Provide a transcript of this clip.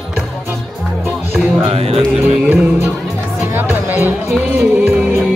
Ah, inazimika. Simu yako.